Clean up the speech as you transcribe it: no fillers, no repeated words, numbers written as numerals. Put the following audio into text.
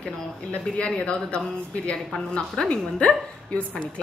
இல்லை பிரியாணி ஏதாவது தம் பிரியாணி பண்ணணுன்னா கூட நீங்கள் வந்து யூஸ் பண்ணிக்கலாம்.